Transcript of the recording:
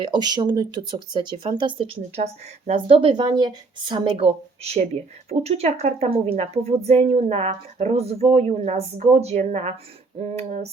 Osiągnąć to, co chcecie. Fantastyczny czas na zdobywanie samego siebie. W uczuciach karta mówi na powodzeniu, na rozwoju, na zgodzie, na